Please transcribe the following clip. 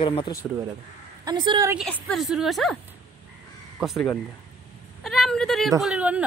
मात्र सुरु गरेर। अनि सुरु गरेर कि यस्तरी सुरु गर्छ? कसरी गर्ने त? राम्रो त रियल बोलेर गर्नु न।